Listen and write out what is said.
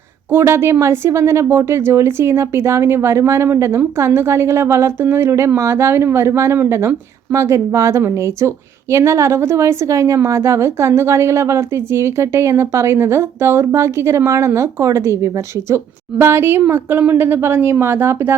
കൂടാതെ മത്സ്യബന്ധന ബോട്ടിൽ ജോലി ചെയ്യുന്ന പിതാവിന് വരുമാനമുണ്ടെന്നും കന്നുകാലികളെ വളർത്തുന്നതിലൂടെ മാതാവിനും വരുമാനമുണ്ടെന്നും മകൻ വാദമുന്നയിച്ചു. എന്നാൽ 60 വയസ്സ് കഴിഞ്ഞ മാതാവ് കന്നുകാലികളെ വളർത്തി ജീവിക്കട്ടെ എന്ന് പറയുന്നത് ദൗർഭാഗ്യകരമാണെന്ന് കോടതി വിമർശിച്ചു. ഭാര്യയും മക്കളുമുണ്ടെന്ന് പറഞ്ഞ് മാതാപിതാക്കൾ.